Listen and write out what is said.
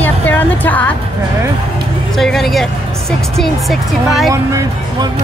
Up there on the top. Okay. So you're going to get 1665. One.